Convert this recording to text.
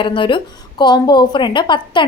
വരുന്നൊരു combo offer ഉണ്ട്. 10.